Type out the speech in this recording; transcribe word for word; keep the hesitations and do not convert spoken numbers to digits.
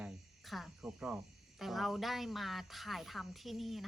ค่ะ ครบรอบ แต่เราได้มาถ่ายทำที่นี่